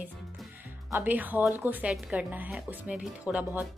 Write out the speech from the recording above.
अभी हॉल को सेट करना है, उसमें भी थोड़ा बहुत।